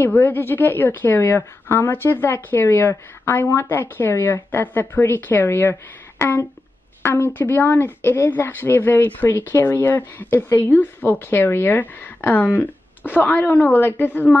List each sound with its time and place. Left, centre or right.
0.0 s a woman's voice: left